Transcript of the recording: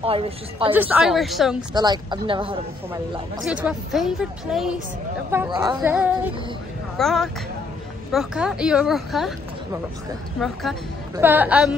Irish, just Irish songs. They're like, I've never heard of it before my life. Let's go to our favourite place, the Rock Cafe. Rock. Rocker? Are you a rocker? I'm a rocker. Rocker. But